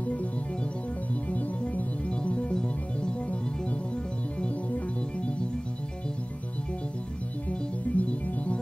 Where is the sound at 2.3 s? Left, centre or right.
Left.